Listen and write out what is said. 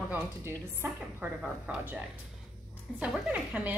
We're going to do the second part of our project. And so we're going to come in.